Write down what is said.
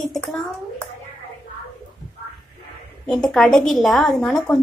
சேர்த்துக்கலாம். என்கிட்ட கடுகு இல்லை, அதனால கொஞ்சம்.